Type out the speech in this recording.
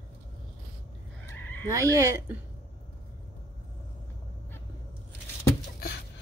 Not yet.